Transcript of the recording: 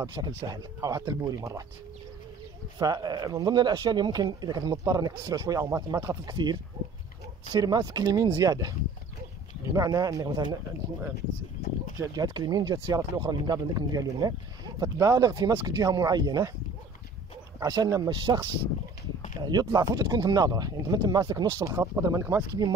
بشكل سهل، أو حتى البوري مرات. فمن ضمن الأشياء اللي ممكن إذا كنت مضطر انك تسرع شوي أو ما تخفف كثير، تصير ماسك اليمين زيادة، بمعنى انك مثلا جهتك اليمين جهة السيارات الأخرى اللي مقابله لك من الجهة اليمنى، فتبالغ في مسك جهة معينة عشان لما الشخص يطلع فجأة تكون انت مناظرة، يعني انت ما انت ماسك نص الخط، بدل ما انك ماسك يمين.